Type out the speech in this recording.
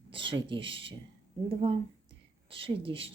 32, 30.